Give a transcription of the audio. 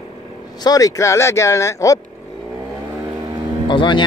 Szarik rá, legelne, hopp! Az anyám.